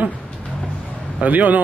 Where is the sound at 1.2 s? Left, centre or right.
Right.